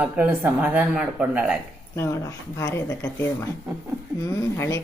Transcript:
ಮಕ್ಕಳನ್ನ ಸಮಾಧಾನ ಮಾಡ್ಕೊಂಡಾಳ ಆಕಿ. ನೋಡ, ಭಾರಿ ಅದ ಕತೆ ಅಮ್ಮ. ಹಳೆ.